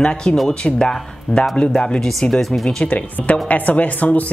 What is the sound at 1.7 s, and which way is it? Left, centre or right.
Speech, centre.